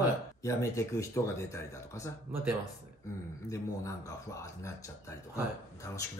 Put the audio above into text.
辞めてく人が出たりだとかさ。まあ出ますね。うん。でもうなんかふわーってなっちゃったりとか、楽しく